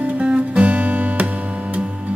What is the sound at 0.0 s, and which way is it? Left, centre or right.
Music, right.